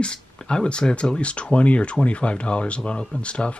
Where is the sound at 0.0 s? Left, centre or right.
Centre.